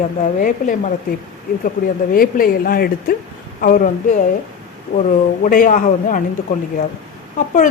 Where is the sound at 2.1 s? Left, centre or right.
Left.